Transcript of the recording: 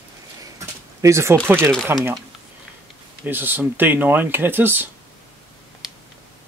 These are for a project that are coming up. These are some D9 connectors.